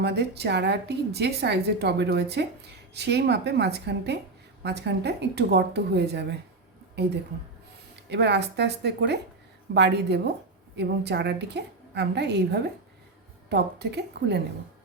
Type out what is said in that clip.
আমাদের চারাটি যে সাইজের টবে রয়েছে সেই মাপে মাঝখানটা একটু গর্ত হয়ে যাবে। এই দেখুন, এবার আস্তে আস্তে করে বাড়িয়ে দেব এবং চারাটিকে আমরা এইভাবে টব থেকে খুলে নেব।